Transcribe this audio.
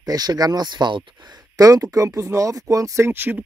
Até chegar no asfalto. Tanto Campos Novos quanto sentido